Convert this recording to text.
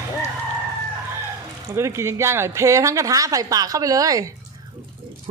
มันก็จะกินยากๆหน่อยเททั้งกระทะใส่ปากเข้าไปเลย